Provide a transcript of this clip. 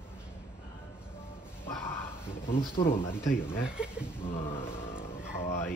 ああ、このストローになりたいよね。うん、かわいい。